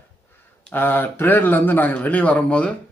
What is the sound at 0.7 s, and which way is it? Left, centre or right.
A man's voice, left.